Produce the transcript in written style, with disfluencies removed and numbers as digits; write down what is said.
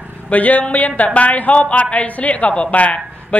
បើយើងមានតែបាយហូបអត់អីស្លៀកក៏ពិបាក។ បើ